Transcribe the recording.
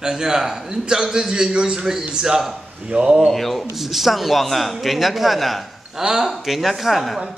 大家，你找这些有什么意思啊？有。有上网啊，给人家看啊。啊？给人家看啊。